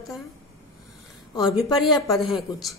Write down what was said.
है। और भी पर्याय पद हैं कुछ।